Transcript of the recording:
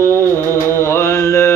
ولا.